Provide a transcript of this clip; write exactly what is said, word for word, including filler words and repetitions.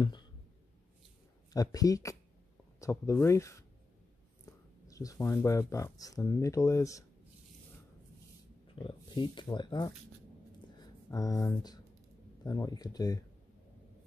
A peak, top of the roof. Let's just find whereabouts the middle is. Draw a little peak like that. And then what you could do.